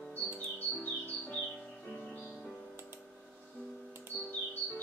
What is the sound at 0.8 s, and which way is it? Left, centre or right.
Music, left.